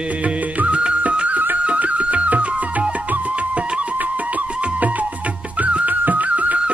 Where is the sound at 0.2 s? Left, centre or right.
Right.